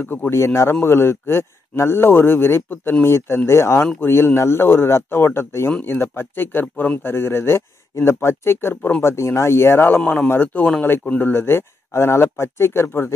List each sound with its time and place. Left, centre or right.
0.0 s speech: left
0.4 s speech: left
5.7 s speech: left
5.9 s speech: left